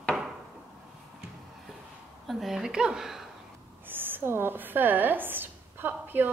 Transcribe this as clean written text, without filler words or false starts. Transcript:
And there we go. So first, pop your